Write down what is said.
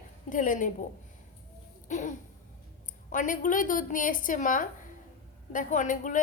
ঢেলে নেব। অনেকগুলোই দুধ নিয়ে এসছে মা, দেখো অনেকগুলো।